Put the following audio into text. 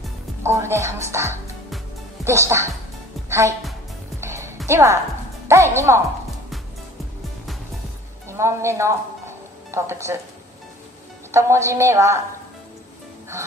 ゴールデンハムスターでした。はい。では第2問。2問目の動物、1文字目は、